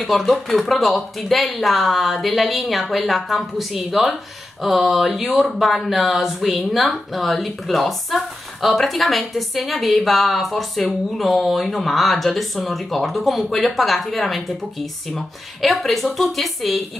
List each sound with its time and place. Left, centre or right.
0.0 s speech: centre